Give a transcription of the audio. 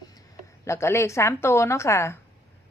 แล้วก็เลขสามตัวเนาะค่ะ